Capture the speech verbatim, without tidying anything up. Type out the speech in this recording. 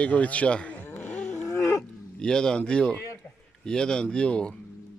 Begovića, jedan dio, jedan dio.